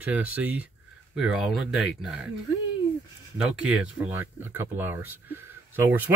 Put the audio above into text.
Tennessee. We are on a date night. Woo. No kids for like a couple hours. So we're swimming.